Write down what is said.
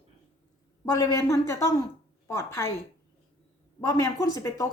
บริเวณนั้นจะต้องปลอดภัย บ่แม่นคุณสิไปตก